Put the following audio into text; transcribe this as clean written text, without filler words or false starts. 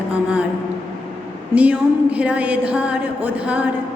আমার। নিয়ম ঘেরা এধার ওধার।